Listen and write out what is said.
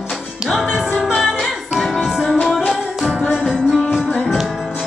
No te separes de mis amores, tú eres mi dueño.